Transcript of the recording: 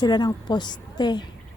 Sila ng poste.